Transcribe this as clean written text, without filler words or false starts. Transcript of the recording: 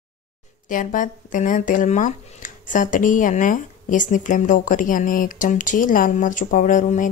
ત્યારબાદ તેને તેલમાં સાતડી અને ગેસની ફ્લેમ લો કરી અને 1 ચમચી લાલ મરચું પાવડર ઉમેરી.